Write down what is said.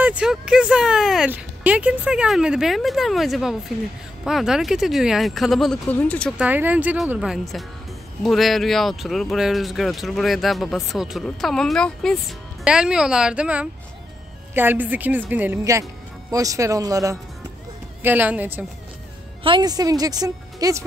Çok güzel. Niye kimse gelmedi? Beğenmediler mi acaba bu filmi? Bayağı da hareket ediyor yani. Kalabalık olunca çok daha eğlenceli olur bence. Buraya Rüya oturur, buraya Rüzgar oturur, buraya da babası oturur. Tamam yok mis. Gelmiyorlar değil mi? Gel biz ikimiz binelim gel. Boş ver onlara. Gel anneciğim. Hangisine bineceksin? Geç.